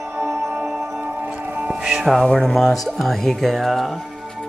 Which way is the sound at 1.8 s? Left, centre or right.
Centre.